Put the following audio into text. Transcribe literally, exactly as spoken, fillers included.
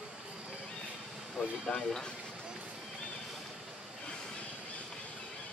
អូយដៃហ៎។